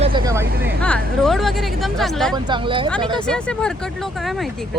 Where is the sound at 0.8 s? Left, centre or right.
Centre.